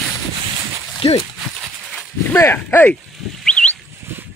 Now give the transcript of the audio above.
Give me. Come here. Hey.